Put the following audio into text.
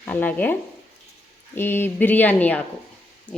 అలాగే ఈ బిర్యానీ ఆకు.